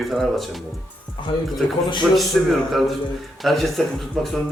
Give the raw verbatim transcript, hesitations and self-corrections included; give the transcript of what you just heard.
Fenerbahçe mi olayım? Hayır, böyle Takım tutmak istemiyorum konuşuyorsun yani kardeşim. Böyle. Herkes takım tutmak zorunda.